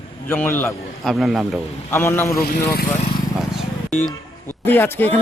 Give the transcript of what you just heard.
জঙ্গল লাগোয়া। আপনার নামটা বলুন। আমার নাম রবীন্দ্রনাথ রায়। আচ্ছা, আজকে এখানে।